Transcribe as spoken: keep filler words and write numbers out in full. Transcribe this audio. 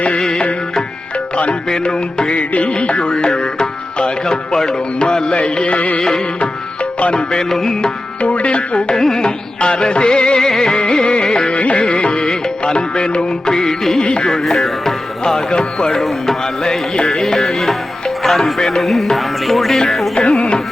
அன்பெனும் பிடியுள் அகப்படும் மலையே, அன்பெனும் குடில் புகும் அரசே, அன்பெனும் பிடியுள் அகப்படும் மலையே, அன்பெனும் குடில் புகும்.